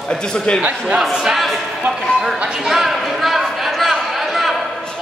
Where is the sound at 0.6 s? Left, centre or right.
Right.